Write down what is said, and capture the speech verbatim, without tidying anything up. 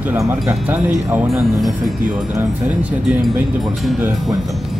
De la marca Stanley, abonando en efectivo o transferencia tienen veinte por ciento de descuento.